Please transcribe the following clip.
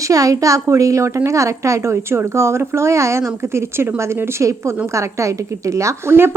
ആയിട്ട് ആ കുഴിയിലോട്ട് തന്നെ കറക്റ്റായിട്ട് ഒഴിച്ചു കൊടുക്കുക. ഓവർഫ്ലോ ആയാൽ നമുക്ക് തിരിച്ചിടുമ്പോൾ അതിനൊരു ഷേപ്പ് ഒന്നും കറക്റ്റായിട്ട് കിട്ടില്ല. ഉണ്ണിയപ്പം.